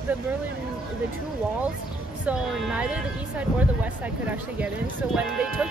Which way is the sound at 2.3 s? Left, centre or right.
Centre.